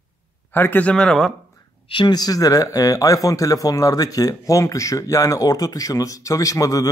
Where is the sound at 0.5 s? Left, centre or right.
Left.